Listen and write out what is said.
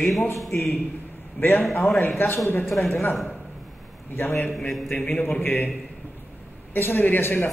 Seguimos y vean ahora el caso del vector entrenado. Y ya me termino porque esa debería ser la